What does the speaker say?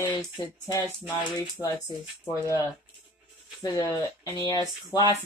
Is to test my reflexes for the NES Classic.